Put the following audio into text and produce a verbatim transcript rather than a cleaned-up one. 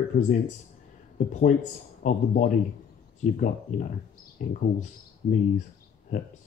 Represents the points of the body. So you've got, you know, ankles, knees, hips.